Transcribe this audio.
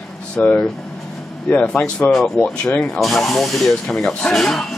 So yeah, thanks for watching. I'll have more videos coming up soon.